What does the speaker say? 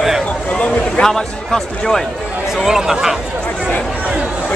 How much does it cost to join? It's all on the hat.